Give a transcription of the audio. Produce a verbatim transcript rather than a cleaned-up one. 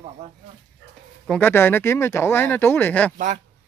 Con cá trê nó kiếm cái chỗ ấy nó trú liền ha. Ba.